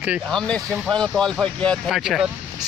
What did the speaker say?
हमने semifinal qualify किया है। Thank you sir.